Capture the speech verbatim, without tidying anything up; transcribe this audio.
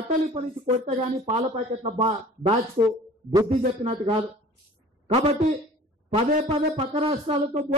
బట్టలు ఇప్పదీసి కొడితే గానీ పాల ప్యాకెట్ల బా బ్యాచ్కు బుద్ధి చెప్పినట్టు కాదు. కాబట్టి పదే పదే పక్క రాష్ట్రాలతో.